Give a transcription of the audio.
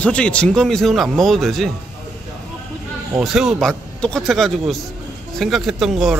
솔직히 징거미 새우는 안 먹어도 되지? 새우 맛 똑같아가지고 생각했던 거랑.